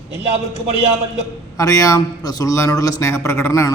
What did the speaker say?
എല്ലാവർക്കും അറിയാമല്ലോ. അറിയാം, റസൂലുള്ളാഹിനോടുള്ള സ്നേഹപ്രകടനമാണ്.